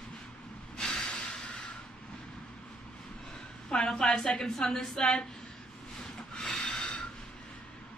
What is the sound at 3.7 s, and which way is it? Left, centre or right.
A woman's voice, centre.